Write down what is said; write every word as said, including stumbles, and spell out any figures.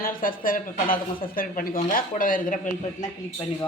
Subscribe பண்ணாதவங்க subscribe பண்ணிக்கோங்க. கூடவே இருக்கிற பெல் பட்டனை கிளிக் பண்ணிக்கோங்க.